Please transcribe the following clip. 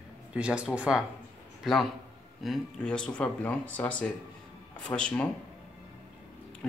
Le jatropha blanc, le jatropha blanc, ça c'est fraîchement.